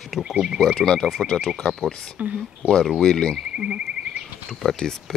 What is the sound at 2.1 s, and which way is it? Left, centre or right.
Speech, right.